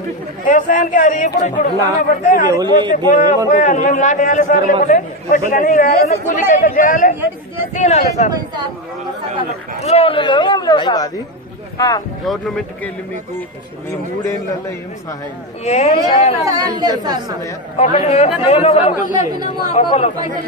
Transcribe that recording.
వ్యవసాయానికి అది ఇప్పుడు వాన పడితే అది పోతే పోయాను. మేము నాటేయాలి సార్, లేకుంటే కొట్టి కానీ కూలికైతే చేయాలి, తినాలి సార్. లోన్లు లేవు, ఏం లేవు సార్. గవర్నమెంట్కి వెళ్ళి మీకు ఈ 3 ఏళ్లలో ఏం సహాయం? ఏం సహాయం? ఒకటి నేను ఒకరు.